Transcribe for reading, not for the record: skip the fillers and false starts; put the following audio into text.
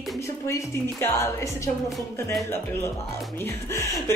Mi sapresti indicare se c'è una fontanella per lavarmi?